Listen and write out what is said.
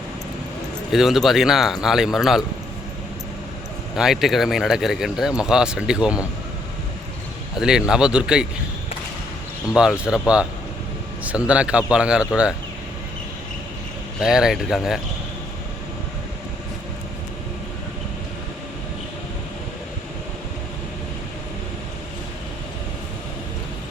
இது வந்து பார்த்திங்கன்னா நாளை மறுநாள் ஞாயிற்றுக்கிழமை நடக்க இருக்கின்ற மகா சண்டி ஹோமம். அதிலே நவதுர்க்கை அம்பாள் சிறப்பாக சந்தன காப்பு அலங்காரத்தோட தயாராகிட்டு இருக்காங்க.